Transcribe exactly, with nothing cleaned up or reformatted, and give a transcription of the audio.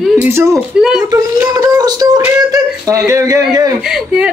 Piso. Ito na gusto kita. Oh, game, game, game.